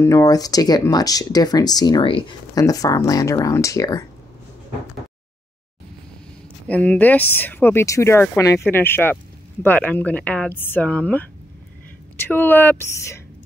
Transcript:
North to get much different scenery than the farmland around here. And this will be too dark when I finish up, but I'm going to add some tulips.